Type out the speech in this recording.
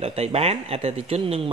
ដទៃបានអតិថិជននឹង។